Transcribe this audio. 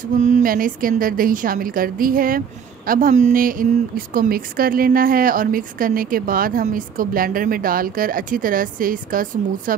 मैंने इसके अंदर दही शामिल कर दी है। अब हमने इसको मिक्स कर लेना है और मिक्स करने के बाद हम इसको ब्लेंडर में डालकर अच्छी तरह से इसका स्मूथ सा।